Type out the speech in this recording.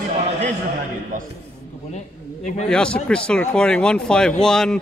Yasir Crystal requiring 151.